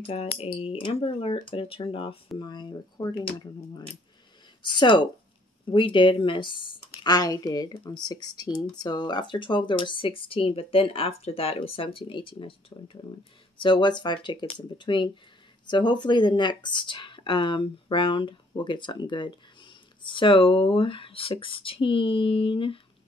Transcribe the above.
Got a Amber Alert, but it turned off my recording. I don't know why. So we did miss, I did on 16. So after 12, there were 16, but then after that, it was 17, 18, 19, 20, 21. So it was 5 tickets in between. So hopefully the next round we'll get something good. So 16.